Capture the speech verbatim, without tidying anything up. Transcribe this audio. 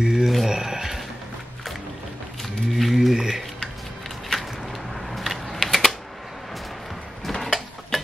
うわうえ。